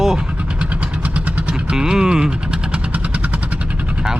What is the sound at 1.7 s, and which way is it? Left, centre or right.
Speech, centre.